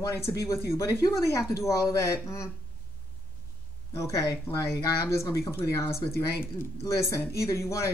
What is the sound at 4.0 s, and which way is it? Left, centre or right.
A woman's voice, left.